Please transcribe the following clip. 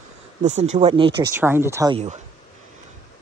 Listen to what nature's trying to tell you.